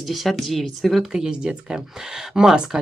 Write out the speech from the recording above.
69. Сыворотка есть детская. Маска.